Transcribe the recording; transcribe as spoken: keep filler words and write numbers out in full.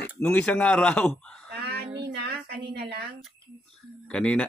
Nung isang araw. Kanina, kanina lang. Kanina.